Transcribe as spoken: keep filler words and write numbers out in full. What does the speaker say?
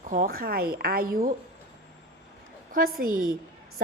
ขอไข่อายุ ข้อ สี่